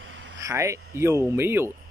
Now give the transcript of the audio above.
还有没有？